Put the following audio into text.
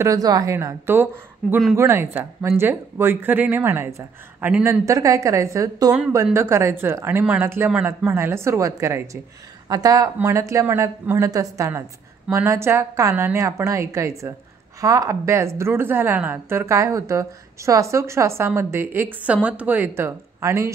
जो आहे ना तो गुणगुणायचा, म्हणजे वैखरीने म्हणायचा. आणि नंतर काय करायचं, तोंड बंद करायचं आणि मनातल्या मनात म्हणायला सुरुवात करायची. आता मनातल्या मनात म्हणत असतानाच मनाच्या कानाने आपण ऐकायचं. हा अभ्यास दृढ झाला ना तर काय होतं, श्वासोच्छ्वासामध्ये एक समत्व येतं आणि.